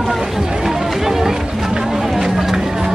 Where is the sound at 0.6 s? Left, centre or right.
Centre.